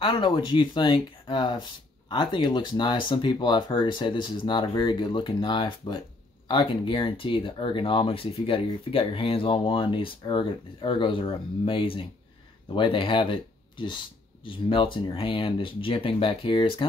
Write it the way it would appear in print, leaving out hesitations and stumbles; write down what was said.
I don't know what you think. I think it looks nice. Some people I've heard say this is not a very good looking knife, but I can guarantee the ergonomics. If you got your hands on one, these ergos are amazing. The way they have it just melts in your hand. Just jimping back here. It's kind